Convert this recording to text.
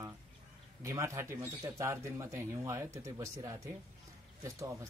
घिमाठाटी भन्छ, त्यहाँ 4 दिनमा त्यहाँ हिउँ आयो, त्यतै बसिरहेको थिएँ। त्यस्तो अवस्था।